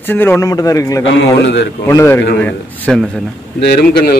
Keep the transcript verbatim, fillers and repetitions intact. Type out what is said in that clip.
சந்தையில் ஒன்று மட்டும் தான் இருக்குங்களா? கண்ணு ஒன்று தான் இருக்கும். ஒன்று தான் இருக்குதுங்க. சரிண்ணா சரிண்ணா. இந்த எறும்பு கண்ணு.